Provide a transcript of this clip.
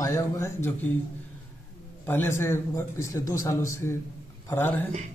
आया हुआ है, जो कि पहले से पिछले 2 सालों से फरार है।